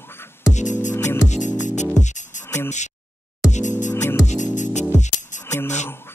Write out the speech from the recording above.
We move.